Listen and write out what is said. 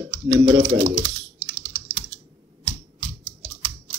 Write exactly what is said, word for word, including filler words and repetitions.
Number of values.